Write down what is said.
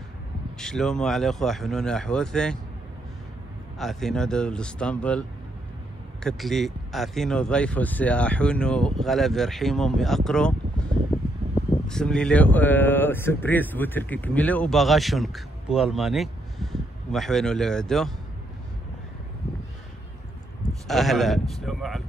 ܫܠܳܡܐ ܥܠܰܝܟ݂ܘ ܐܰܚܘܢܳܢܶܐ ܐܰܚܘܳܬ݂ܶܐ. ܐܰܬ݂ܝܢܐ ܥܷܕܐ ܠܐܣܛܰܢܒܘܠ. ܟܷܬܠܝ ܐܰܬ݂ܝܢܐ ܕ݂ܰܝܦܐ ܣܶܐ ܐܰܚܘܢܐ ܓ݂ܰܠܰܒܶܐ ܪܚܝܡܐ ܡܝܰܩܪܐ. ܣܷܡܠܝ ܠܶܗ Sürpriz ܒܘ ܬܷܪܟܝ ܟܷܡܡܝܠܶܗ، Überraschung ܒܘ ܐܰܠܡܰܢܝ. ܓܡܰܚܘܶܢܐ ܠܶܗ ܥܷܕܐ. ܐܰܗܠܰܐ. ܫܠܳܡܐ ܥܰܠ